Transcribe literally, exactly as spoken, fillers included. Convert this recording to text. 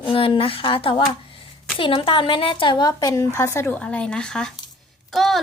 เงินนะคะ แต่ว่า สีน้ำตาลไม่แน่ใจว่าเป็นพัสดุอะไรนะคะ ก็